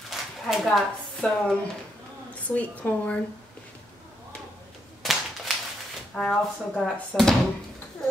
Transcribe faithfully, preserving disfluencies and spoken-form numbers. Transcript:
I got some sweet corn. I also got some.